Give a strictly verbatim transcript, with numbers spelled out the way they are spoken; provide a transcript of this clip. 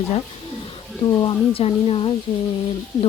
যায়। তো আমি জানি না যে।